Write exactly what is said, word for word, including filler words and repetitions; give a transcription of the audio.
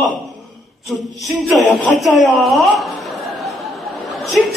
저 진짜야, 가짜야? 진짜.